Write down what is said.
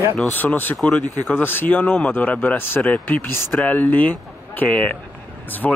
Non sono sicuro di che cosa siano, ma dovrebbero essere pipistrelli che svolano.